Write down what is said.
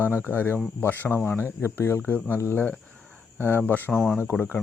കാര്യം ഭക്ഷണമാണ്. ഗപ്പികൾക്ക് നല്ല ഭക്ഷണമാണ് കൊടുക്കേണ്ടത്.